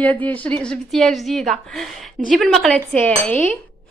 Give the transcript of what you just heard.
هذه جبتيها جديدة. نجيب المقله تاعي.